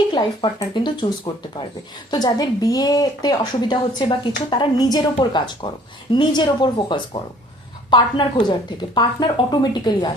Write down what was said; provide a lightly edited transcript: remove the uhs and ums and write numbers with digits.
Life partner কিন্তু choose করতে পারবে। তো যাদের বিয়েতে অসুবিধা হচ্ছে বা কিছু, তারা নিজের ওপর কাজ করো, নিজের ওপর ফোকাস করো, পার্টনার খোঁজার থেকে। পার্টনার অটোমেটিক্যালি আসবে।